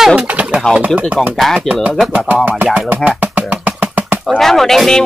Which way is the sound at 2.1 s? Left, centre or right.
Right.